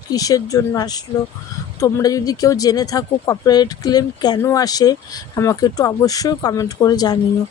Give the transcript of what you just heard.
কিসের জন্য আসলো? তোমরা যদি কেউ জেনে থাকো কপিরাইট ক্লেম কেন আসে, আমাকে একটু অবশ্যই কমেন্ট করে জানিও।